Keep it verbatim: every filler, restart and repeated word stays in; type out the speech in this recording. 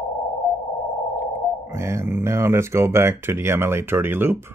And now let's go back to the M L A thirty loop.